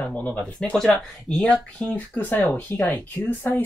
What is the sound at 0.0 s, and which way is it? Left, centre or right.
Speech, left.